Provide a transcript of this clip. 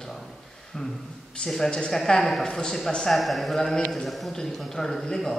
Se Francesca Canepa fosse passata regolarmente dal punto di controllo di Legola,